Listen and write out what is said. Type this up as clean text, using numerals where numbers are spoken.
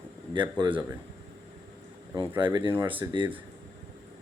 Gap পড়ে যাবে এবং প্রাইভেট ইউনিভার্সিটির।